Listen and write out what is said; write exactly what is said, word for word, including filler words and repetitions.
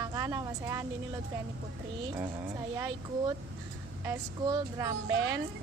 Nama saya Andini Lutfiani Putri. Uh-huh. Saya ikut eskul drum band.